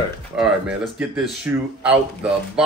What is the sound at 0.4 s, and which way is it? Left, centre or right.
Speech, centre.